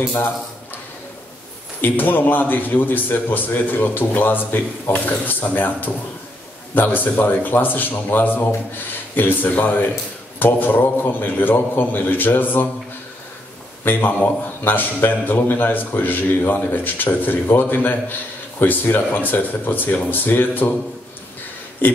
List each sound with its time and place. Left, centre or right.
1.8 s a man's voice: left
13.8 s a man's voice: left
21.8 s a man's voice: left